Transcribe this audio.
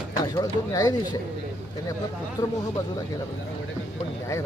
अशा वेळेला जो न्यायाधीश आहे त्यांनी आपला पुत्रमोह बाजूला केला पाहिजे, पण न्याय.